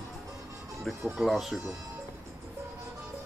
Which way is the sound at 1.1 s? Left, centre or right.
Centre.